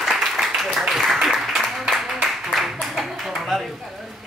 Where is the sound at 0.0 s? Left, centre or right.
Centre.